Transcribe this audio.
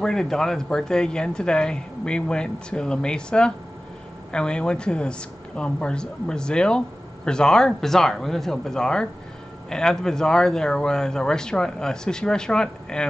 Celebrated Donna's birthday again today. We went to La Mesa and we went to this bazaar. We went to a bazaar, and at the bazaar there was a restaurant, a sushi restaurant, and